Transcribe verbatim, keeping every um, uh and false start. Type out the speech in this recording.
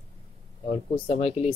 और कुछ समय के लिए।